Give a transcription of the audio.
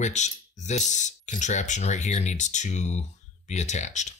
Which this contraption right here needs to be attached.